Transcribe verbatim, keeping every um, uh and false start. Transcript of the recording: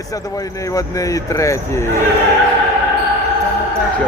Двойний в одній і третій.